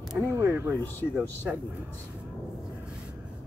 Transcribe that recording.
Anywhere where you see those segments.